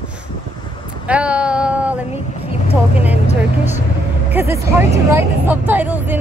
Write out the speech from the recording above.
Let me keep talking in Turkish because it's hard to write the subtitles in.